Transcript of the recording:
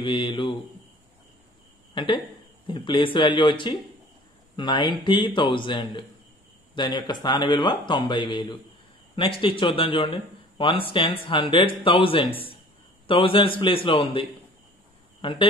వేలు. అంటే దీని ప్లేస్ వాల్యూ వచ్చి 90,000, దాని యొక్క స్థాన విలువ 90,000. నెక్స్ట్ ఇది చూద్దాం చూడండి. Ones, tens, hundreds, thousands, thousands ప్లేస్లో ఉంది అంటే.